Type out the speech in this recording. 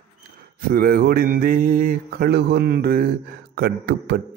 சிறகொடிந்தே கழுகொன்று கட்டுப்பட்டு.